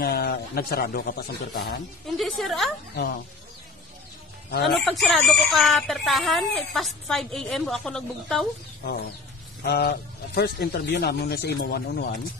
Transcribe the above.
Nagsarado ka pa sa pertahan? Hindi, sir, ah. Oo. Ano pagsarado ko ka pertahan? Ay, past 5 a.m. ro ako nagbugtaw. Oo. First interview namon na sa imo one on one.